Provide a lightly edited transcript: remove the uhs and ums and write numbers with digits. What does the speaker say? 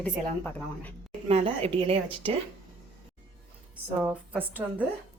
எப்படி செய்யலாம்னு பார்க்கலாம் வாங்க. மேலே இப்படி இலையை வச்சுட்டு, ஸோ ஃபஸ்ட்டு வந்து